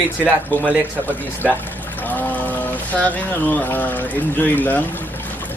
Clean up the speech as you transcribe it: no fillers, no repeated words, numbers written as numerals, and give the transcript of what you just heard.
Sila at bumalik sa pag-iisda. Sa akin, ano, enjoy lang.